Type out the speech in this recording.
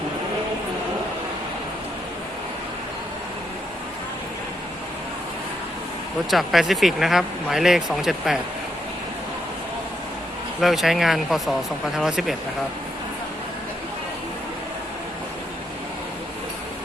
รถจากแปซิฟิกนะครับ หมายเลข 278 เลิกใช้งานพศ 2511 นะครับ